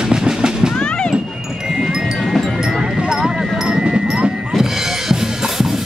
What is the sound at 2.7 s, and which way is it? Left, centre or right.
Clip-clop, centre.